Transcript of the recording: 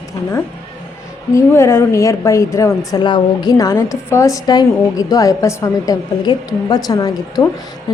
ದೇವಸ್ಥಾನ. ನೀವು ಯಾರಾದ್ರು ನಿಯರ್ ಬೈ ಇದ್ದರೆ ಒಂದು ಸಲ ಹೋಗಿ. ನಾನಂತೂ ಫಸ್ಟ್ ಟೈಮ್ ಹೋಗಿದ್ದು ಅಯ್ಯಪ್ಪ ಸ್ವಾಮಿ ಟೆಂಪಲ್ಗೆ, ತುಂಬ ಚೆನ್ನಾಗಿತ್ತು.